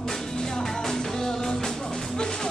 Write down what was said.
We are tell us wrong.